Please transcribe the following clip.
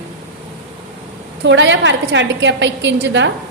تھوڑا جیہا فرق چھڈ کے آپاں 1 انچ دا۔